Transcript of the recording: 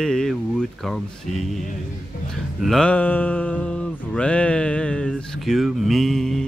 Would conceive. Love rescue me.